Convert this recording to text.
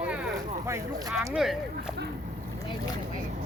ไม่อยู่กลางเลย